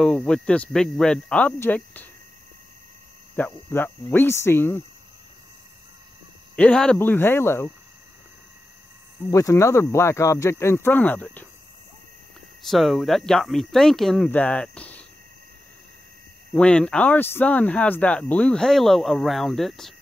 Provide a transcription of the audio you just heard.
With this big red object that we seen, it had a blue halo with another black object in front of it. So that got me thinking that when our sun has that blue halo around it,